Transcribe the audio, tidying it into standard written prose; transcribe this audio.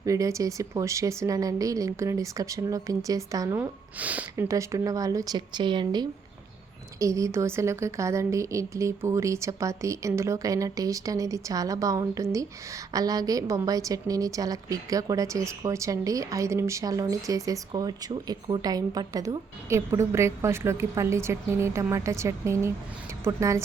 Video చేసి post చేస్తున్నానండి. లింక్ను డిస్క్రిప్షన్లో పిన్ చేస్తాను, ఇంట్రెస్ట్ ఉన్న వాళ్ళు చెక్ చేయండి. ఇది దోశలోకే కాదండి, ఇడ్లీ, పూరి, చపాతీ ఎందులోకైనా టేస్ట్ అనేది చాలా బాగుంటుంది. అలాగే బొంబాయి చట్నీని చాలా క్విక్గా కూడా చేసుకోవచ్చండి. 5 నిమిషాల్లోనే చేసేసుకోవచ్చు, ఎక్కువ టైం పట్టదు. ఎప్పుడు బ్రేక్ఫాస్ట్లోకి పల్లీ చట్నీని, టమాటా చట్నీని, పుట్నాల.